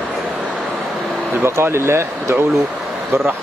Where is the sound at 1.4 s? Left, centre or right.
Right.